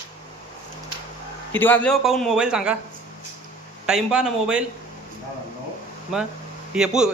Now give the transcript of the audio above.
किती वाजले हो? पाहून मोबाईल सांगा, टाईम पहा ना मोबाईल. मग हे.